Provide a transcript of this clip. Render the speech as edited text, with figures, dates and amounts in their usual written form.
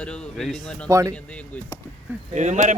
ഒരു ബിൽഡിംഗ് പണി. ഇത് മരം.